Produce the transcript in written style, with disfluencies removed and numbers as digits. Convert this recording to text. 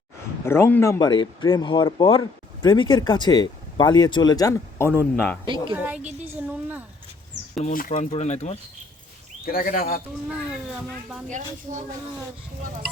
রং নাম্বারে প্রেম হওয়ার পর প্রেমিকের কাছে পালিয়ে চলে যান অনন্যা। আমার আগে দিছে নুন্নাহার। মন প্রাণ পড়ে নাই তোমার? নুন্নাহার আমার বান্ধবী নুন্নাহার।